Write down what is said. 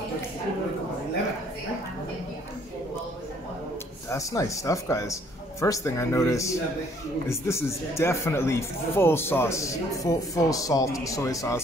That's nice stuff, guys. First thing I notice is this is definitely full sauce, full salt soy sauce.